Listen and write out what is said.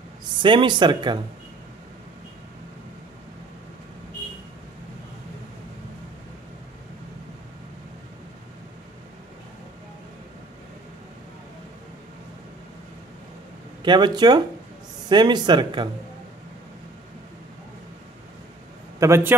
Semi circle. क्या बच्चों? Semi circle. तो बच्चों।